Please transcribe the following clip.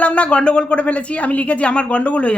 না গন্ডগোল করে ফেলেছি, আমি লিখেছি আমার গন্ডগোল হয়ে।